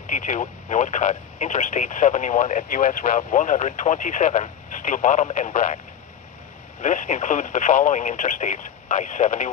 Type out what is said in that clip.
52, North Cut, Interstate 71 at U.S. Route 127, Steel Bottom and Brack. This includes the following interstates: I-71.